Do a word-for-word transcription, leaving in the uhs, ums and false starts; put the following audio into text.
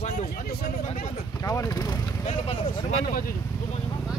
Bandung. Bandung, Bandung, Bandung. Kawan itu. Bandung, Bandung, Bandung, Bandung.